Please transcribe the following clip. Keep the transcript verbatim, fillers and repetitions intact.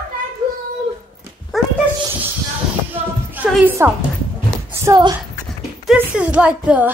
Bedroom. Let me just show you some. So this is like the.